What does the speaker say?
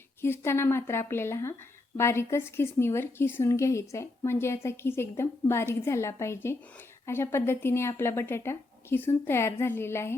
खिसताना मात्र आपल्याला हा बारीकच खिसणीवर खिसून घ्यायचा आहे, म्हणजे याचा खीस एकदम बारीक झाला पाहिजे. अशा पद्धतीने आपला बटाटा खिसून तयार झालेला आहे.